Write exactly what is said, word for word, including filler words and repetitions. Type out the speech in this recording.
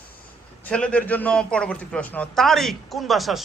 ছেলেদের জন্য পরবর্তী প্রশ্ন, তারিখ কোন ভাষার?